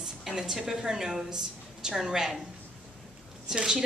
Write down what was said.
And the tip of her nose turn red. Socheata